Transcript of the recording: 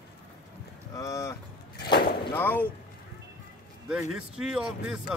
Now, the history of this